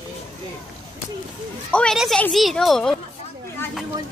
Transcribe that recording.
Oh wait, that's the exit. Oh.